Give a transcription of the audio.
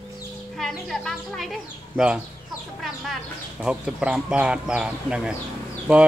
ខែនេះវាអត់បានថ្លៃទេ បាទ 65បាត 65បាតបាទហ្នឹងហើយ។ បើ